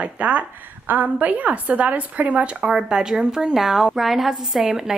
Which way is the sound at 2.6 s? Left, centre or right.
Centre.